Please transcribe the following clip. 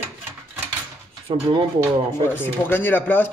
Simplement pour, en fait, C'est pour gagner la place.